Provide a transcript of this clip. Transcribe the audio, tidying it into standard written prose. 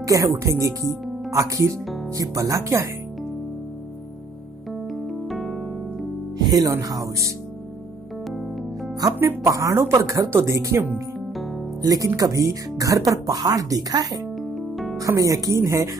कह उठेंगे कि आखिर ये बला क्या है। Hill on house. आपने पहाड़ों पर घर तो देखे होंगे, लेकिन कभी घर पर पहाड़ देखा है? हमें यकीन है।